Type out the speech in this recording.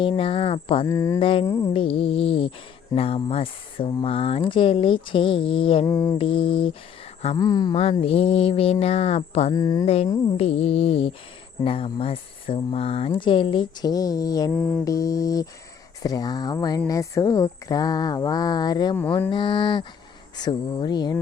నా పొందండి, నమస్సుమాంజలి చెయ్యండి. అమ్మ దీవెన పొందండి, నమస్సుమాంజలి చేయండి. శ్రావణ శుక్రవారమున సూర్యుని.